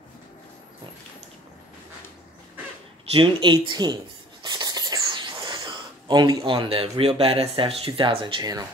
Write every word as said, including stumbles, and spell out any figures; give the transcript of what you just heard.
June eighteenth. Only on the Real Badass Savage two thousand channel.